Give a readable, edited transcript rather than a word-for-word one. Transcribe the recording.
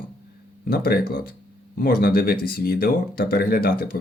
Наприклад, можна дивитись відео та переглядати.